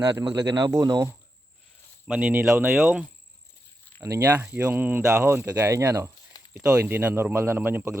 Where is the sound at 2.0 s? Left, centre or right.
Centre.